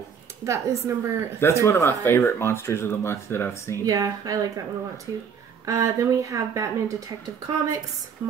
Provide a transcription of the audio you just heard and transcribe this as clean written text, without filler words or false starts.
That is number That's one of my favorite monsters of the month that I've seen. Yeah, I like that one a lot too. Then we have Batman Detective Comics.